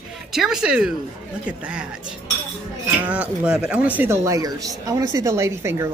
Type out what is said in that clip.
Tiramisu. Look at that. I love it. I want to see the layers. I want to see the ladyfinger